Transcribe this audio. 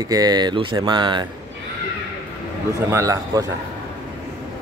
Que luce más las cosas.